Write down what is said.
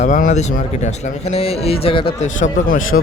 বাংলাদেশি মার্কেটে আসলাম। এখানে এই জায়গাটাতে সব রকমের।